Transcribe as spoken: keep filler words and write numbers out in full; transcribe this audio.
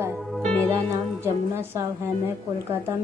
मेरा नाम जमुना साव है। मैं कोलकाता।